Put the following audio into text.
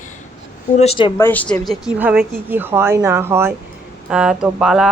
পুরো step by step যে কীভাবে কী কী হয় না হয়। তো বালা।